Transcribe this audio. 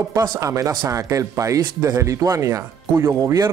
Tropas amenazan a aquel país desde Lituania, cuyo gobierno